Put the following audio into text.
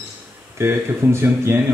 ¿Qué función tiene?